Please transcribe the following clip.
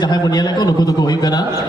ᱡᱟᱦᱟᱸᱭ ᱵᱚᱱ ᱧᱮᱞᱮᱫ ᱠᱚ, ᱱᱩᱠᱩ ᱫᱚᱠᱚ ᱦᱩᱭᱩᱜ ᱠᱟᱱᱟ᱾